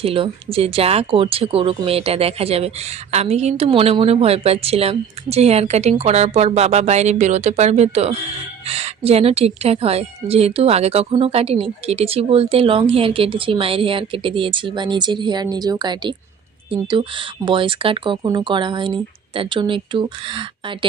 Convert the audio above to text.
ছিল যে যা করছে করুক মেয়েটা, দেখা যাবে। আমি কিন্তু মনে মনে ভয় পাচ্ছিলাম যে হেয়ার কাটিং করার পর বাবা বাইরে বেরোতে পারবে তো, যেন ঠিকঠাক হয়। যেহেতু আগে কখনো কাটিনি, কেটেছি বলতে লং হেয়ার কেটেছি, মায়ের হেয়ার কেটে দিয়েছি বা নিজের হেয়ার নিজেও কাটি, কিন্তু বয়েজ কাট কখনো করা হয়নি। তার জন্য একটু।